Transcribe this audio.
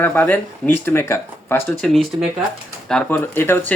পাবেন mist maker. First হচ্ছে mist maker, তারপর এটা হচ্ছে।